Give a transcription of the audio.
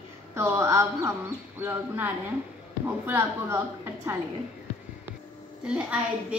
तो अब हम व्लॉग बना रहे हैं। होपफुल आपको व्लॉग अच्छा लगे। चलें आए।